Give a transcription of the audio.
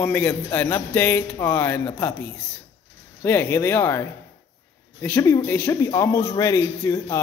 Want to make an update on the puppies. So yeah, here they are. They should be almost ready to.